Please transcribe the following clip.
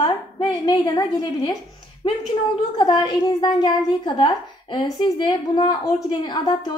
Meydana gelebilir. Mümkün olduğu kadar, elinizden geldiği kadar siz de buna orkidenin adapte